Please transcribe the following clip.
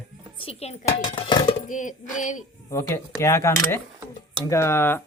Chicken curry gravy. Okay, క్యాక్ అందే ఇంకా.